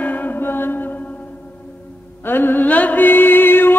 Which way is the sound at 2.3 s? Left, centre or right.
Left.